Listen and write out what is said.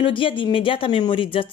Melodia di immediata memorizzazione.